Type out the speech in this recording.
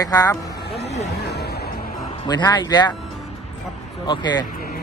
ครับ 15,000อีกแล้ว ครับ โอเค